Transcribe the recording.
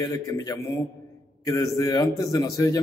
Que me llamó, que desde antes de nacer ya.